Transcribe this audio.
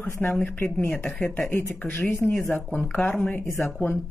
Основных предметах. Это этика жизни, закон кармы и закон